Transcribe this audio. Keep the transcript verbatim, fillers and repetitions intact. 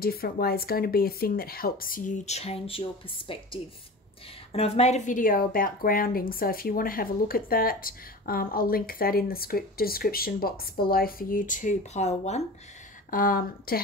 Different way is going to be a thing that helps you change your perspective. And I've made a video about grounding, so if you want to have a look at that, um, I'll link that in the script description box below for you too, pile one, um, to